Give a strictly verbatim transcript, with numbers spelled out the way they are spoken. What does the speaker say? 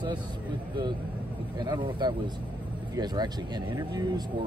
With the, and I don't know if that was, if you guys were actually in interviews or.